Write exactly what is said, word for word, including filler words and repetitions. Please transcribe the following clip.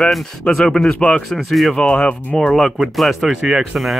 Event. Let's open this box and see if I'll have more luck with Blastoise E X than I